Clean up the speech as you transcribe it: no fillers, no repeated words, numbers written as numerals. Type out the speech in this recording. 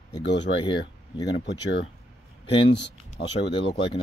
It goes right here. You're going to put your pins. I'll show you what they look like in a